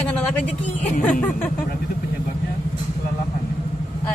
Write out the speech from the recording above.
Jangan nolak rezeki. Berarti itu penyebabnya kelelahan ya?